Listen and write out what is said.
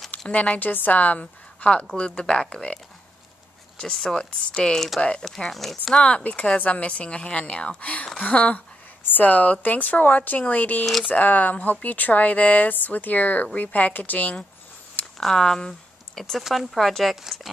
And then I just hot glued the back of it, just so it stay, but apparently it's not because I'm missing a hand now. So thanks for watching, ladies. Hope you try this with your repackaging. It's a fun project.